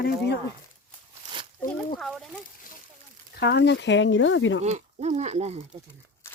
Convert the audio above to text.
พี่น้อง นี่มันเผาเลยนะ ขามันยังแข็งอยู่เด้อพี่น้อง เนี่ยงามๆได้ฮะจ้ะ